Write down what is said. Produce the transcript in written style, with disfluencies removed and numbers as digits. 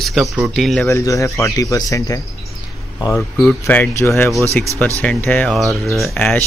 इसका protein level जो है 40% है और क्रूड फैट जो है वो 6% है और ऐश।